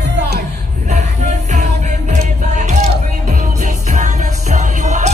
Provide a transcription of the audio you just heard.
Side.